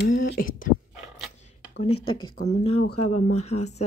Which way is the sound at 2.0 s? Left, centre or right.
Centre.